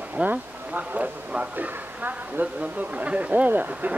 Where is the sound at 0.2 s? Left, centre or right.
Right.